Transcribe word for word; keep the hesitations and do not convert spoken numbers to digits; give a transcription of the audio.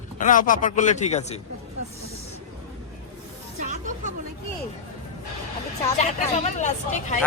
না, পাপার করলে ঠিক আছে। চা তো খাবো নাকি? আগে চা চাটা সবার লাস্টে খাই।